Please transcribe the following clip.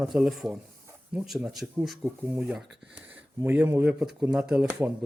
На телефон. Ну, чи на чекушку, кому як. В моєму випадку на телефон.